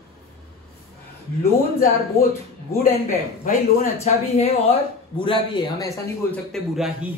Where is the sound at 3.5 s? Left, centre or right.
Left.